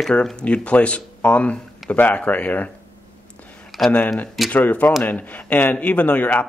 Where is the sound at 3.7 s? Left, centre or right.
Centre.